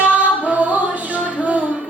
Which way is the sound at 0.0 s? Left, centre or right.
Right.